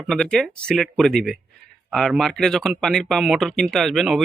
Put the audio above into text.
আপনাদেরকে সিলেক্ট করে দিবে। আর মার্কেটে যখন পানির পাম্প মোটর কিনতে আসবেন,